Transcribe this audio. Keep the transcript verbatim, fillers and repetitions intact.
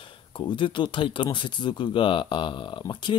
こう腕と体幹の接続が、あまあ、切れ